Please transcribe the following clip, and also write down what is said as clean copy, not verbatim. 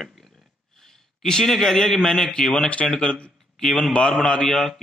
किया जाए। किसी ने कह दिया कि मैंने K1 extend कर K1 बार बना दिया।